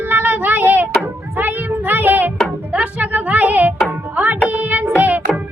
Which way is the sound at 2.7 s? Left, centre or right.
Right.